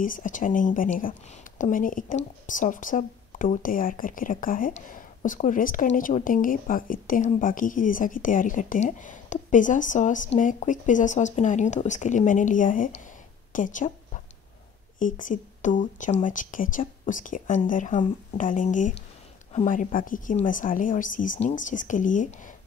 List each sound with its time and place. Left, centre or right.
0.0 s speech: left
13.5 s a sound: left
15.0 s speech: left